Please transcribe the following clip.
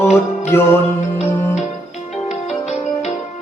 ถยนต์